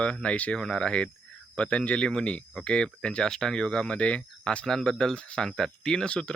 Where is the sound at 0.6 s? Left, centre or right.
Left.